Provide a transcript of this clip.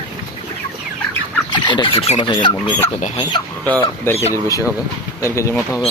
এটা একটু ছোটো সাইজের মুরগি, এটা একটু দেখাই। এটা 1.5 কেজির বেশি হবে, 1.5 কেজির মতো হবে।